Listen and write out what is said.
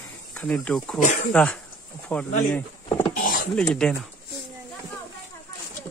ခါန့ၣ်ဒိခိၣ်သၣ် ဖီတနံၤ လၢယဒဲနီၤ.